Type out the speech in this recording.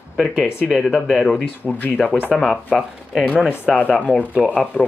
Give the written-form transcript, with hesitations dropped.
Perché si vede davvero di sfuggita questa mappa e non è stata molto approfondita.